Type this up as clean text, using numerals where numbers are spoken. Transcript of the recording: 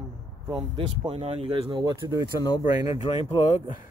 From this point on, you guys know what to do. It's a no-brainer. Drain plug.